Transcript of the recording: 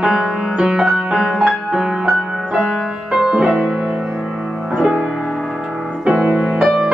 (no speech)